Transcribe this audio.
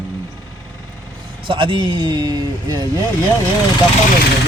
So అది ఏ ఏ ఏ దఫాలో?